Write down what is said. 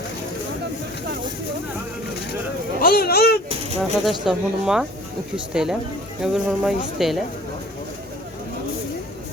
Alın alın. Arkadaşlar hurma 200 TL. Öbür hurma 100 TL.